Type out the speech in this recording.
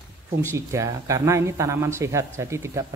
Fungisida karena ini tanaman sehat, jadi tidak